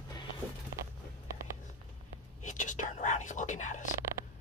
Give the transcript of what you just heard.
There he is. He just turned around. He's looking at us.